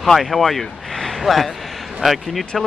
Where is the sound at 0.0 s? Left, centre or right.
Centre.